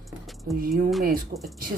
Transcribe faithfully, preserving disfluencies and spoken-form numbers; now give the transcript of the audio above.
तो यूँ मैं इसको अच्छे।